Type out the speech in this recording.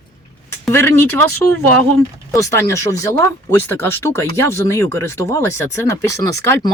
Зверніть вашу увагу. Останнє, що взяла, ось така штука, я вже нею користувалася. Це написано скальп.